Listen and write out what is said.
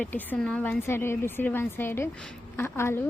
పెట్టిస్తున్నా. One side ABCD, one side ఆలు.